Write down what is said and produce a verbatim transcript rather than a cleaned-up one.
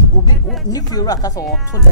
Obi ne fie wura kasa ɔto.